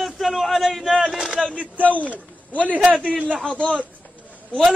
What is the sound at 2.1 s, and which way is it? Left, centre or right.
Speech, left.